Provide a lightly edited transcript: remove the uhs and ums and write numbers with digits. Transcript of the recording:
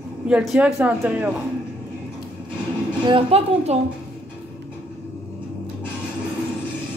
Il y a le T-Rex à l'intérieur. Il a l'air pas content.